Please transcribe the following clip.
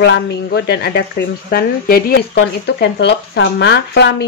Flamingo dan ada Crimson. Jadi diskon itu Cantaloupe sama Flamingo.